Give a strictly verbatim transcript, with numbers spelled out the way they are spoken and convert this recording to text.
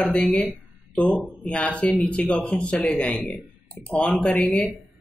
कर देंगे तो यहाँ से नीचे के ऑप्शन चले जाएंगे, ऑन करेंगे।